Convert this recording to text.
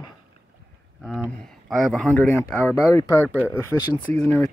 I have a 100 amp hour battery pack, but efficiencies and everything.